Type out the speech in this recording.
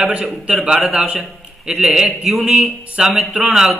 બરાબર છે, ઉત્તર ભારત આવશે. એટલે ક્યુની સામે 3 આવતા.